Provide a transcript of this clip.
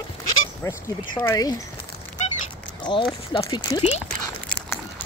Rescue the tray. Oh, fluffy cookie.